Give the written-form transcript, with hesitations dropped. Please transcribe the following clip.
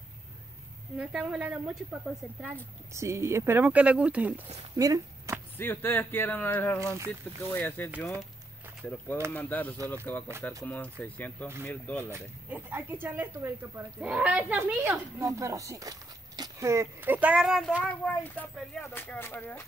No estamos hablando mucho para concentrarnos. Sí, esperemos que les guste, gente. Miren. Si ustedes quieren el jarroncito que voy a hacer yo, se los puedo mandar, solo que va a costar como 600.000 dólares. Hay que echarle esto, Erika, para que... ¡Ah, ¡eso es mío! No, pero sí. Está agarrando agua y está peleando, qué barbaridad.